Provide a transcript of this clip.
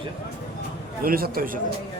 दोन्ही 2700.